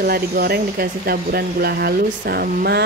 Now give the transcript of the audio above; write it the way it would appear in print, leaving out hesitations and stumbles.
Setelah digoreng dikasih taburan gula halus sama